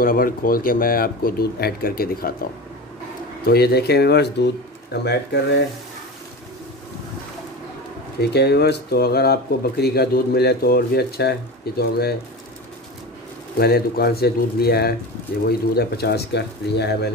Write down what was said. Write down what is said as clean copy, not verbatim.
रबड़ खोल के मैं आपको दूध ऐड करके दिखाता हूँ। तो ये देखें व्यूअर्स, दूध हम ऐड कर रहे हैं। ठीक है व्यूअर्स, तो अगर आपको बकरी का दूध मिले तो और भी अच्छा है। ये तो मैंने दुकान से दूध लिया है, ये वही दूध है, 50 का लिया है मैंने।